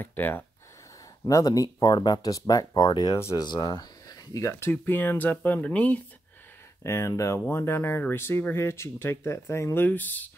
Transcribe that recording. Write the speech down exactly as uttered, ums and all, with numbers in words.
Like that. Another neat part about this back part is, is uh, you got two pins up underneath and uh, one down there, the receiver hitch. You can take that thing loose.